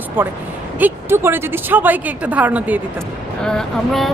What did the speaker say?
পড়ে, একটু করে যদি সবাইকে একটা ধারণা দিয়ে দিতেন। আমরা